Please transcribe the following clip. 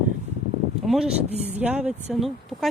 А може, ще десь з'явиться. Ну, поки.